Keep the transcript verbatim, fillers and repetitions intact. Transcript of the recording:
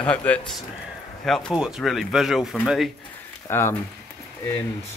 I hope that's helpful. It's really visual for me, um, and.